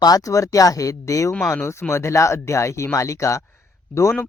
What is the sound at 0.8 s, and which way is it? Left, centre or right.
Speech, left.